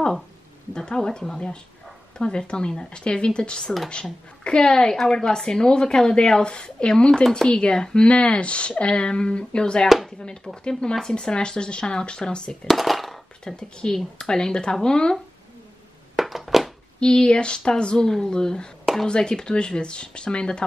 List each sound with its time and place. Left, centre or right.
0.7 s speech: left
9.8 s speech: centre
10.1 s speech: left
12.6 s a sound: centre
13.4 s speech: left
16.2 s a sound: centre
17.0 s speech: left